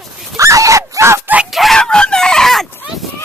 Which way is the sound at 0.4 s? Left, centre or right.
Right.